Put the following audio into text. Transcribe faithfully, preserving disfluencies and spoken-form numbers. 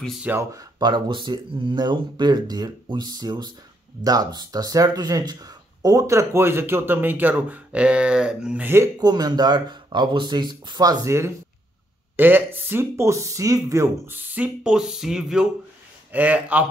Oficial para você não perder os seus dados, tá certo, gente? Outra coisa que eu também quero é, recomendar a vocês fazerem é, se possível, se possível, é,